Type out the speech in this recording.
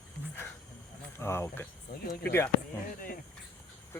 ആ, ഓക്കെ. കിട്ടിയാ?